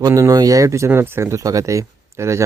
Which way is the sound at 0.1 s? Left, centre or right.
Right.